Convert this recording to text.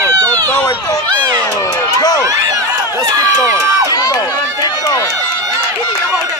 Don't throw it. Don't go. Just keep going. Keep going. Keep going. You need to hold that.